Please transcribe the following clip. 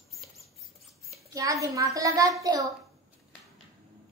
क्या दिमाग लगाते हो।